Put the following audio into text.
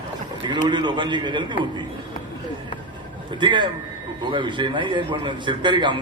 तिकडे एवढी लोकांची गर्दी होती. तर ठीक आहे, तो काय विषय नाही आहे, पण शेतकरी काम.